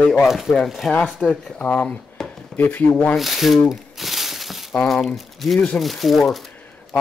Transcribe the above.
They are fantastic. If you want to use them for